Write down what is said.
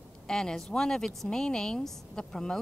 And as one of its main aims, the promotion